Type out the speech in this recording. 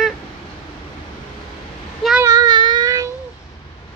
Vô rồi.